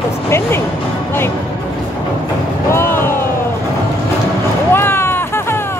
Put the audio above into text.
Spinning like, whoa. Wow.